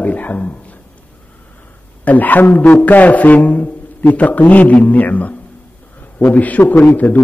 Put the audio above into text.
بالحمد. الحمد كاف لتقييد النعمة، وبالشكر تدل.